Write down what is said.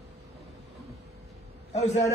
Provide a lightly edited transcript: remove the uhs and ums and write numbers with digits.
ئەو زارە.